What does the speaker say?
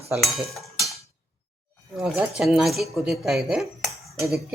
ಸಲಹೆ. ಇವಾಗ ಚೆನ್ನಾಗಿ ಕುದೀತಾ ಇದೆ. ಇದಕ್ಕೆ.